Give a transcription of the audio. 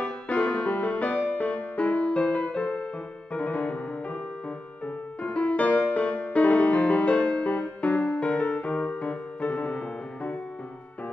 (no speech)